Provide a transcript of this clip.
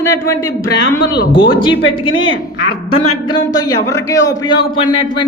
బ్రాహ్మణులు గోచి పెట్టుకుని అర్ధనగ్నంతో ఎవరికీ ఉపయోగపడినటువంటి.